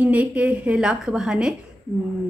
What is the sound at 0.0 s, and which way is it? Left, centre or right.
A woman's voice, right.